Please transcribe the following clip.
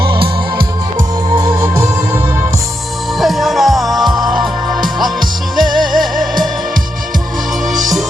태연아 당신의.